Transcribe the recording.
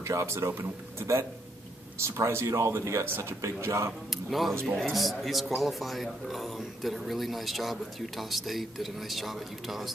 Jobs that open. Did that surprise you at all that he got such a big job? No, he's qualified. Did a really nice job with Utah State. Did a nice job at Utah.